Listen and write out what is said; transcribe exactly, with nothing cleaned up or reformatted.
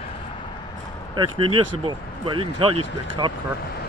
Ex-municipal, but you can tell it used to be a cop car.